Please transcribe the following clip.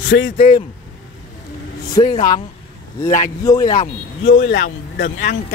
Suy tim, suy thận là vui lòng đừng ăn.